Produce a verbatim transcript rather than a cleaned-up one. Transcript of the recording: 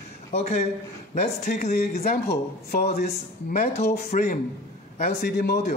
Okay, let's take the example for this metal frame L C D module.